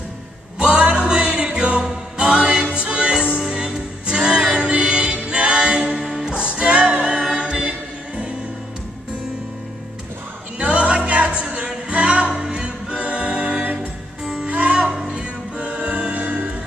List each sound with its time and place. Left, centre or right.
0.6 s music: right
10.6 s music: right
12.3 s a capella: centre
13.7 s music: centre
14.5 s music: right